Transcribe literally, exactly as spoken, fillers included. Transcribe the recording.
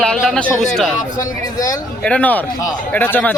লালটা না সবুজটা? আফসান গ্রিজেল। এটা নর, এটা হচ্ছে মাদি।